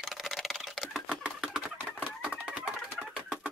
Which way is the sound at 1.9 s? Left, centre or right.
Right.